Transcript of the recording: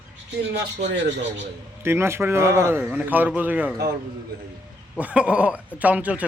3 মাস পরে এর যাওয়া করা যাবে। 3 মাস পরে জবাই করা যাবে, মানে খাওয়ার উপযোগী হবে। খাওয়ার উপযোগী হয়ে যাবে। ও, চঞ্চল।